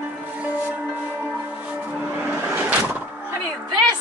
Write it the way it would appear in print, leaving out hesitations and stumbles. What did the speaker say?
Honey, this